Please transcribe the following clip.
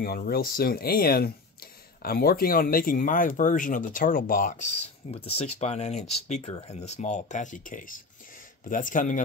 On real soon, and I'm working on making my version of the Turtlebox with the 6x9 inch speaker and the small Apache case. But that's coming up.